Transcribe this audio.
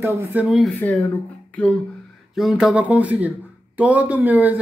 Estava sendo um inferno, que eu não estava conseguindo. Todo o meu